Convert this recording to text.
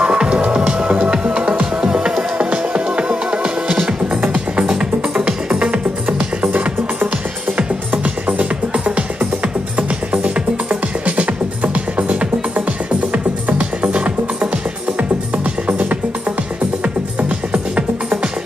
(no speech)